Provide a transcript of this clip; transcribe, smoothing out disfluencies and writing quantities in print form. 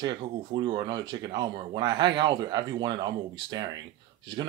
Chick at Kokufuri or another chick in Elmer, when I hang out with her, everyone in Elmer will be staring. She's gonna